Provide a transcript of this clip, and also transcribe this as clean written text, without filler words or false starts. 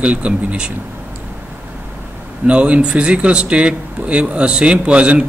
Combination. Now in physical state, a same poison.